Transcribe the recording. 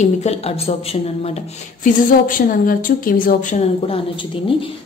Chemical adsorption అనమాట. ఫిజిసార్ప్షన్ అనొచ్చు, కెమిసార్ప్షన్ అని కూడా అనొచ్చు దీన్ని.